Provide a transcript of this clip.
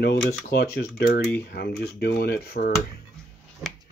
Know this clutch is dirty. I'm just doing it for